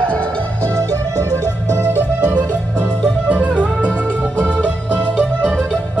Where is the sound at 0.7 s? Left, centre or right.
Right.